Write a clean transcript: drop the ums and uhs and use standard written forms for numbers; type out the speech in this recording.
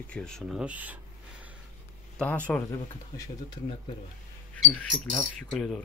Çekiyorsunuz. Daha sonra da bakın aşağıda tırnakları var. Şunu şu şekilde hafif yukarıya doğru.